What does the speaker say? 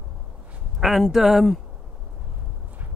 And